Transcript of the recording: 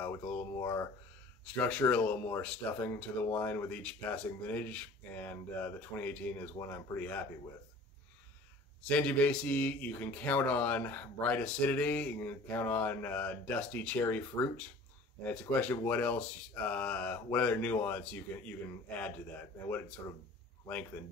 With a little more structure, a little more stuffing to the wine with each passing vintage, and the 2018 is one I'm pretty happy with. Sangiovese, you can count on bright acidity, you can count on dusty cherry fruit, and it's a question of what else, what other nuance you can add to that, and what sort of length and